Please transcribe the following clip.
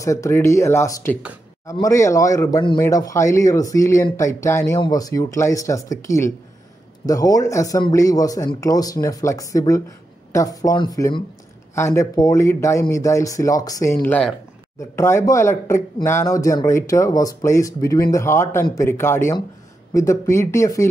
A 3D elastic. Memory alloy ribbon made of highly resilient titanium was utilized as the keel. The whole assembly was enclosed in a flexible Teflon film and a polydimethylsiloxane layer. The triboelectric nanogenerator was placed between the heart and pericardium with the PTFE